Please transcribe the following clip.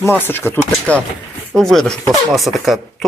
Пластмасочка тут така, ну, видно, що пластмаса така.